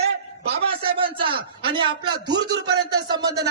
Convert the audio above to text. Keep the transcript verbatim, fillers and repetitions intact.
बाबासाहेबांचा आणि आपला दूर दूरपर्यंत संबंध नाही.